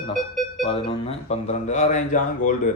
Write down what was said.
11, 12 ആ റേഞ്ചാണ് ഗോൾഡ്.